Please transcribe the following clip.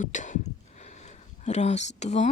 Тут раз, два.